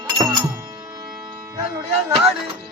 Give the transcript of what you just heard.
என்னுடைய நாடு.